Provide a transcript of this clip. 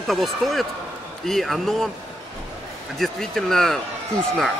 Того стоит, и оно действительно вкусно.